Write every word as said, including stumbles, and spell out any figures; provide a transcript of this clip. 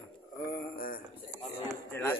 Oh. Jelas.